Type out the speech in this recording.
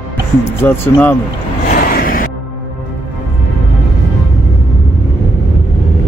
Zaczynamy.